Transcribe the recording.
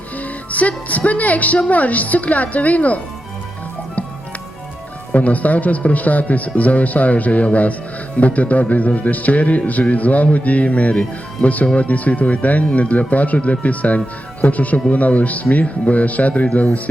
Спини, якщо можеш, цю кляту війну. О, настав час прощатись, залишаю вже я вас. Будьте добрі, завжди щирі, живіть в злагоді і мирі, бо сьогодні світлий день не для плачу, для пісень. Хочу, щоб лунав лиш сміх, бо я щедрий для усіх.